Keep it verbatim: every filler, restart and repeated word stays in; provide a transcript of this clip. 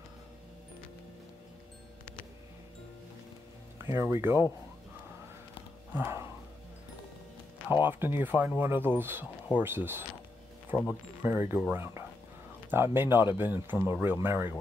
Here we go. How often do you find one of those horses from a merry-go-round? Now, it may not have been from a real merry-go-round.